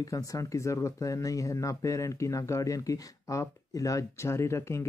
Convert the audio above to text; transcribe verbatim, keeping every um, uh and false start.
Concern की ज़रूरत नहीं है, ना पेरेंट की ना गार्डियन की। आप इलाज जारी रखेंगे।